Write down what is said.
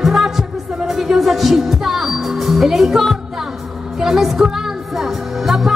Abbraccia questa meravigliosa città e le ricorda che la mescolanza, la